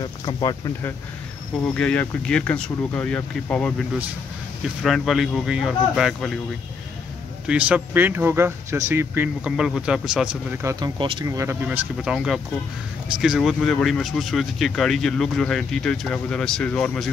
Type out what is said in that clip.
आपका कंपार्टमेंट है वो हो गया, ये आपका गियर कंसोल होगा और ये आपकी पावर विंडोज़, ये फ्रंट वाली हो गई और वो बैक वाली हो गई। तो ये सब पेंट होगा। जैसे ही पेंट मुकम्मल होता है आपके साथ साथ मैं दिखाता हूँ। कॉस्टिंग वगैरह भी मैं इसकी बताऊँगा आपको। इसकी ज़रूरत मुझे बड़ी महसूस हुई थी कि गाड़ी की लुक जो है, इंटीरियर जो है वो ज़रा इससे और मज़ीद।